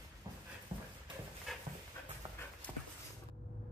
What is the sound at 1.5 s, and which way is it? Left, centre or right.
Dog, centre.